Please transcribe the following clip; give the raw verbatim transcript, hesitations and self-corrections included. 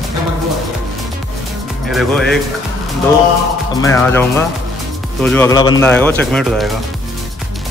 ये देखो एक दो, अब मैं आ जाऊँगा तो जो अगला बंदा आएगा वो चेकमेट हो जाएगा।